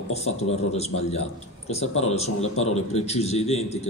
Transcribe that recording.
Ho fatto l'errore sbagliato. Queste parole sono le parole precise e identiche.